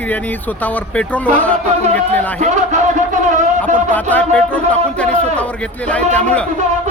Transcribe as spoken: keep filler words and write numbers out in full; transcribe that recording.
यांनी स्वतःवर पेट्रोल टाकून घेतलेलं आहे. आपण पाहताय, पेट्रोल टाकून त्यांनी स्वतःवर घेतलेलं आहे. त्यामुळं.